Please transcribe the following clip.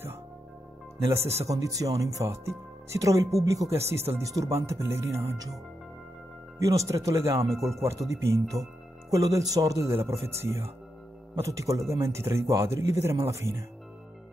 Nella stessa condizione, infatti, si trova il pubblico che assiste al disturbante pellegrinaggio. Vi è uno stretto legame col quarto dipinto, quello del sordo e della profezia, ma tutti i collegamenti tra i quadri li vedremo alla fine.